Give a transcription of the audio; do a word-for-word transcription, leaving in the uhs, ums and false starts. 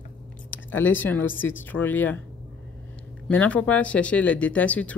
Allez sur notre site Trulia. Maintenant, il ne faut pas chercher les détails sur.